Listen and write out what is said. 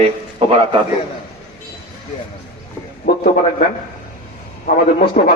ওয়া বারাকাতুহু। বক্তব্য রাখবেন আমাদের মোস্তফা।